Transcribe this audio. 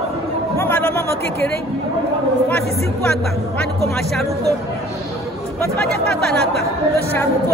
Wọ́n máa lọ mọ́mọ kékeré, wọ́n á fi sípò àgbà, wọ́n á ní kó máa ṣarúgbó. Ṣùgbọ́n tó bá jẹ́ pé àgbàlagbà ló ṣarúgbó.